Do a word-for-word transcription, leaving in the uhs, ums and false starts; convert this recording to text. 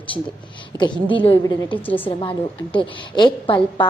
వచ్చింది. ఇక హిందీలో ఈవిడ నటించిన సినిమాలు అంటే ఏక్ పల్.